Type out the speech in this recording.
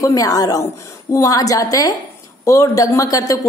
मैं आ रहा हूँ। वो वहां जाते हैं और डगमग करते।